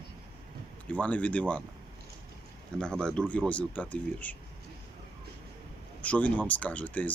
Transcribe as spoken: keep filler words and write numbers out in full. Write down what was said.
Івана від Івана. Я нагадаю, другий розділ, п'ятий вірш. Що він вам скаже, те й